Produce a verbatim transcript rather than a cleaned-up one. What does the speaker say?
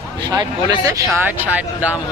ষাট বলেছে, ষাট ষাট দাম।